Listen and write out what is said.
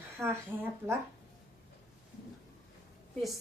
हा आहे आपला पीस.